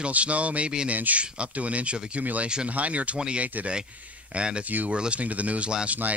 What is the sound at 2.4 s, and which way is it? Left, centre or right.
Speech, right.